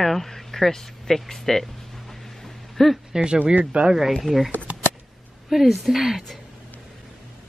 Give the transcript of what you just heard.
Chris fixed it. There's a weird bug right here. What is that?